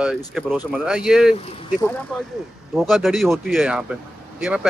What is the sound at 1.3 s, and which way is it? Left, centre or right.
Speech, centre.